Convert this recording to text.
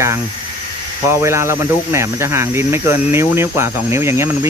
ยาง พอเวลาเราบรรทุกแหนบมันจะห่างดินไม่เกินนิ้วนิ้วกว่า2 นิ้วอย่างเงี้ยมัน